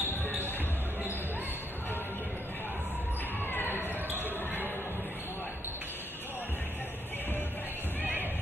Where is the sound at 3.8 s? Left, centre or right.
Left.